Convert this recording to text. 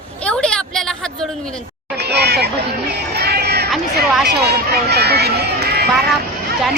एवढी आपल्याला हात जोडून विनंती. प्रवर्तक भगिनी, आम्ही सर्व आशा वगैरे प्रवर्तक भगिनी 12 जानेवारी.